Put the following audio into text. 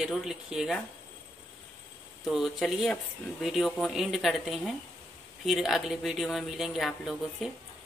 ज़रूर लिखिएगा। तो चलिए अब वीडियो को एंड करते हैं, फिर अगले वीडियो में मिलेंगे आप लोगों से।